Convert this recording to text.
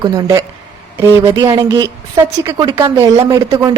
ുണ്ട്. രേവതിയാണെങ്കിൽ സച്ചിക്ക് കുടിക്കാൻ വെള്ളം എടുത്തുകൊണ്ട്.